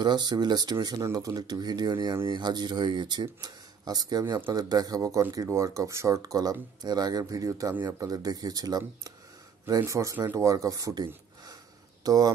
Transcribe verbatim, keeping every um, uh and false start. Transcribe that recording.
বন্ধুরা, সিভিল এস্টিমেশনের নতুন একটি ভিডিও নিয়ে আমি হাজির হয়ে গেছি। আজকে আমি আপনাদের দেখাবো concrete work of short column. এর আগের ভিডিওতে আমি আপনাদের দেখিয়েছিলাম reinforcement work of footing. তো।